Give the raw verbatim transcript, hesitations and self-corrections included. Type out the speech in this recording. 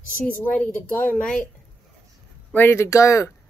She's ready to go, mate. Ready to go.